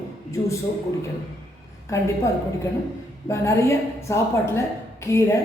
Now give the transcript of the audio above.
ஜூஸோ குடிக்கணும். கண்டிப்பாக அது குடிக்கணும். நிறைய சாப்பாட்டில் கீரை.